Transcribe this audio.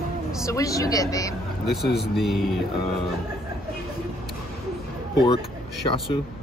So what did you get, babe? This is the pork shasu.